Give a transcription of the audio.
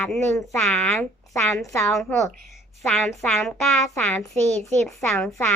1 3 3 2 6 3 3 9 3 4 10 2 3